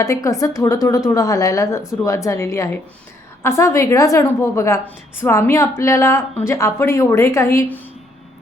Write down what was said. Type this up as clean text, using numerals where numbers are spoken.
ते कसं थोडं थोडं थोडं हलायला सुरुवात झालेली आहे. असा वेगळाच अनुभव बघा. स्वामी आपल्याला, म्हणजे आपण एवढे काही.